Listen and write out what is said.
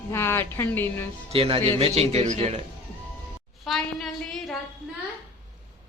હા, ઠંડીનું. તેના જે મેચિંગ કર્યું છે એણે. ફાઇનલી રાતના.